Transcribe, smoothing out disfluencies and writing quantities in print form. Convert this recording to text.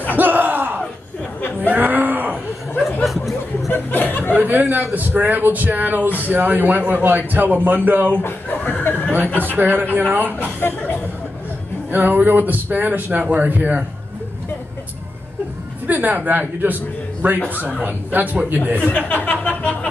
Ah! Yeah. But if you didn't have the scrambled channels, you know, you went with like Telemundo, like the Spanish, you know. You know, we go with the Spanish network here. If you didn't have that, you just raped someone. That's what you did.